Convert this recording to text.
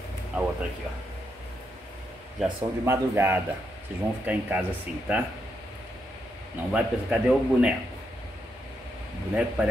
A outra aqui, ó. Já são de madrugada. Vocês vão ficar em casa assim, tá? Não vai pensar, cadê o boneco? O boneco parece.